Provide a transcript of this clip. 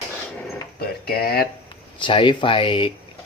เปิดแก๊สใช้ไฟ